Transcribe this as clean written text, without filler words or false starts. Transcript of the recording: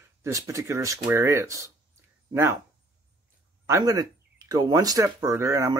this particular square is. Now, I'm going to go one step further and I'm